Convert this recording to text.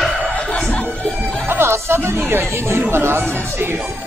多分明日あたりには家にいるから安心していいよ。